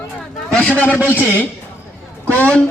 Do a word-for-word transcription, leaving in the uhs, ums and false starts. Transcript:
প্রশ্নটা আবার বলছে, কোন।